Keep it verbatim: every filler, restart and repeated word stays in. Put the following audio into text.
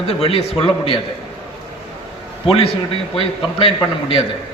வந்து வெளியே சொல்ல முடியாது, போலீஸுக்கிட்டையும் போய் கம்ப்ளைண்ட் பண்ண முடியாது.